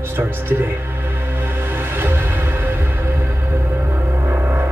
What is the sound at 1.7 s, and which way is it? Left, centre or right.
Music, right.